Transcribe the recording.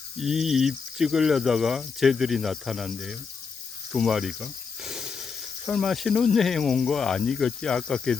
이 잎 찍으려다가 쟤들이 나타났네요. 두 마리가. 설마 신혼여행 온 거 아니겠지? 아까.